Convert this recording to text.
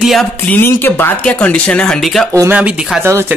आप क्लीनिंग के बाद क्या कंडीशन है हंडी का वो मैं अभी दिखाता हूँ। तो।